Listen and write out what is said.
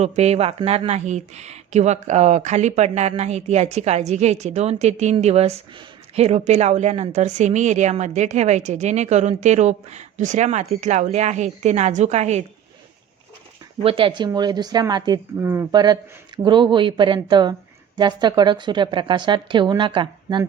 रोपे वाकणार नाहीत किंवा खाली पडणार नाहीत याची काळजी घ्यायची. 2 ते 3 दिवस हे रोपे लावल्यानंतर सेमी एरियामध्ये ठेवायचे, जेणेकरून ते रोप दुसऱ्या मातीत लावले आहेत, ते नाजूक आहेत व त्याच्यामुळे दुसऱ्या मातीत परत ग्रो होईपर्यंत जास्त कडक सूर्यप्रकाशात ठेवू नका. नंतर.